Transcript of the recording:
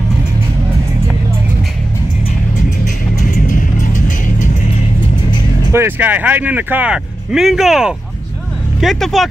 Look at this guy hiding in the car. Mingle! Get the fuck